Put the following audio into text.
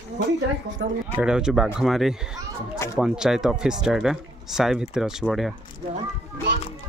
ଏଇଟା ହେଉଛି ବାଘମାରି ପଞ୍ଚାୟତ ଅଫିସଟା। ଏଇଟା ସାହି ଭିତରେ ଅଛି, ବଢ଼ିଆ।